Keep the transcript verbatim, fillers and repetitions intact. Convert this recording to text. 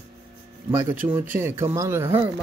Micah two and ten. Come out of her,